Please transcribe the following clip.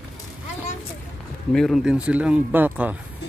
Meron din silang baka.